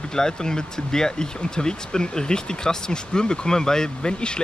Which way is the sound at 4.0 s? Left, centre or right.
Left.